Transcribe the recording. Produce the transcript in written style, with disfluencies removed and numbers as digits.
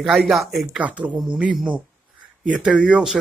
Caiga el castrocomunismo. Y este video se